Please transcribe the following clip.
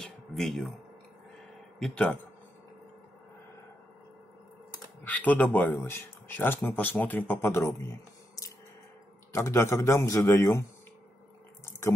Видео. Итак, что добавилось? Сейчас мы посмотрим поподробнее. Тогда, когда мы задаем